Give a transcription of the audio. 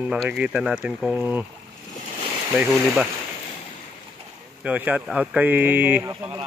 Makikita natin kung may huli ba. So shout out kay